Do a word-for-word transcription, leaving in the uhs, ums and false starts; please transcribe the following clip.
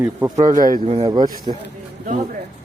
Поправляють мене, бачите? Добре.